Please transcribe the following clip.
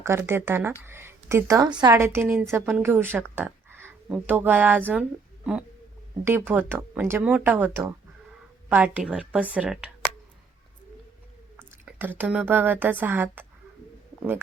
आकार देताना तिथं 3.5 इंच पण घेऊ शकतात. मग तो गळा अजून डीप होतो, म्हणजे मोठा होतो पाठीवर पसरट. तर तुम्ही बघतच आहात मी.